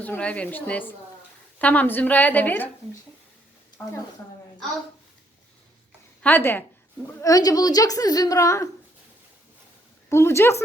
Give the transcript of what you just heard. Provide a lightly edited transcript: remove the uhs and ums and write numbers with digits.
Zümra'ya vermiş. Neyse. Tamam, Zümra'ya da ver. Soracaktım bir şey. Al bak sana vereceğim. Al. Hadi. Önce bulacaksın Zümra. Bulacaksın.